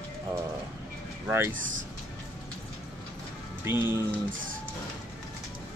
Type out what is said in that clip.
Rice, beans.